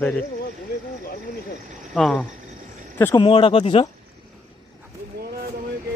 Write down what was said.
फेरि। त्यसको मोहडा कति छ?